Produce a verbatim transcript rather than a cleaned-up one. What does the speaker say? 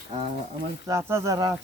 আমার চাচা যারা।